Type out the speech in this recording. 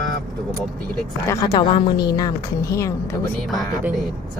บอยู่กับผมตีเล็กสาย แต่เขาเจ้าว่ามื้อนี้น้ำขึ้นแฮงแต่ วันนี้มา ว่าสิพาไปเบิ่ง อัปเดตส